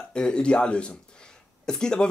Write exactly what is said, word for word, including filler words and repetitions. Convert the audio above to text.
äh, Ideallösung. Es geht aber